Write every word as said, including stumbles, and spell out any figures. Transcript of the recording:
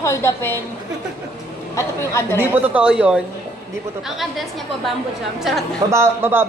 Hold upin. Ito po yung address. Hindi po totoo yon. Hindi po totoo. Ang address niya po, Bamboo Jam. Charot. Maba, mababa.